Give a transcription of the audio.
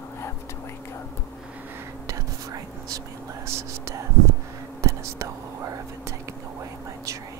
I'll have to wake up. Death frightens me less as death than as the horror of it taking away my dream.